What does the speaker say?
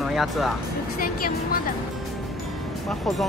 のやつは。 6000系もまだ。まあ、保存。